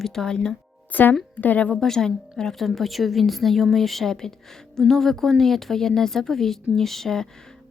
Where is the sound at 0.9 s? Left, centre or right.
Left.